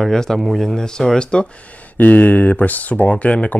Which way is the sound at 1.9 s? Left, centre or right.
Left.